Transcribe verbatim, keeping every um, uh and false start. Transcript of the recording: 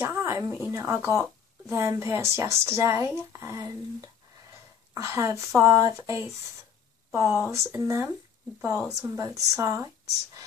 Yeah, I mean, I got them pierced yesterday and I have five eighth bars in them, bars on both sides.